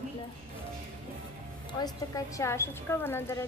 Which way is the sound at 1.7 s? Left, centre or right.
Centre.